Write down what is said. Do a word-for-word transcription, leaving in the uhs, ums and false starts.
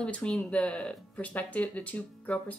Between the perspective, the two girl perspectives.